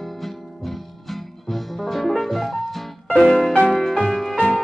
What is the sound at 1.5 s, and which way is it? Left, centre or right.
Music, centre.